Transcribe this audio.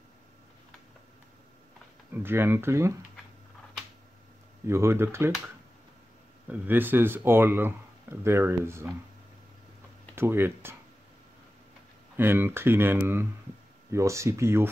Gently. You heard the click. This is all there is to it in cleaning your CPU.